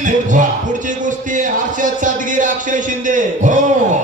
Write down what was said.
पुढची कुस्ती हर्षद सातगीर, अक्षय शिंदे. हो.